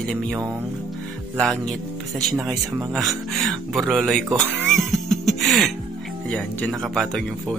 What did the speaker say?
Dilim yung langit. Pasensya na kayo sa mga burloloy ko. Ayan, dyan nakapatong yung phone.